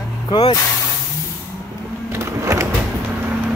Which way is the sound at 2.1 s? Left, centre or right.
Right.